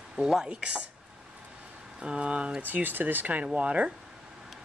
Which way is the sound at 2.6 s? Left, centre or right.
Right.